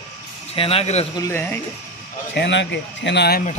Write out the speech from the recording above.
छेना के रसगुल्ले हैं ये, छेना के, छेना है मिठाई।